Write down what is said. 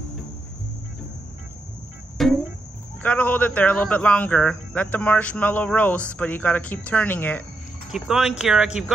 You gotta hold it there a little bit longer. Let the marshmallow roast, but you gotta keep turning it. Keep going, Kira, keep going.